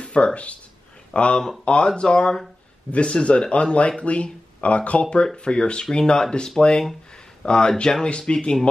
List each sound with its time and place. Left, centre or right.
0.0 s speech: left
5.3 s speech: centre